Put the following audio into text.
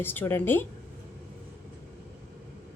చూడండి.